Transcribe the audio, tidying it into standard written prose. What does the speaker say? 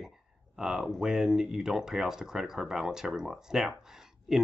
when you don't pay off the credit card balance every month. Now, in